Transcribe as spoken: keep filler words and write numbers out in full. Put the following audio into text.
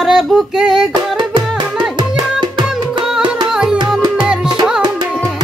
বুকে ঘর বানাইয়া প্রেম করো অন্যের সনে।